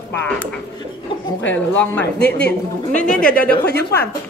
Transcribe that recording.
ปากอะโอเคเดี๋ยวลองใหม่ นี่นี่นี่นี่เดี๋ยวเดี๋ยวเดี๋ยวขอยืมก่อน